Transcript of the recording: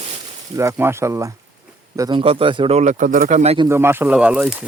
যাক মাশাল্লাহ, বেতন কত আছে ওটা উল্লেখ করার দরকার নাই, কিন্তু মাশাল্লাহ ভালো হয়েছে।